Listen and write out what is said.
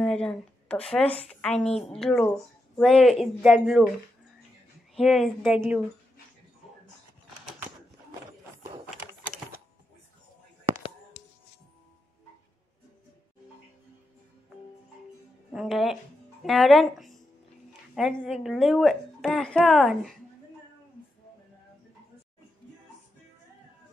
We're done. But first, I need glue. Where is the glue? Here is the glue. Okay, now then, let's glue it back on.